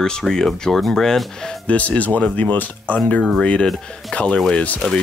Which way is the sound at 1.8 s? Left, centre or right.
Left.